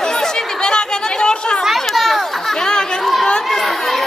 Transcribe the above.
Şimdi ben Aga'nın tortası. Ben Aga'nın tortası.